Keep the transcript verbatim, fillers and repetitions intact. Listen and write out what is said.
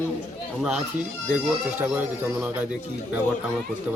আমরা আছি, দেখবো চেষ্টা করে যে চন্দনার কাছে কী ব্যবহারটা আমরা করতে পারি।